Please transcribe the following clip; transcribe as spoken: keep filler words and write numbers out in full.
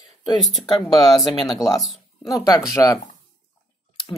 То есть, как бы замена глаз. Ну, также.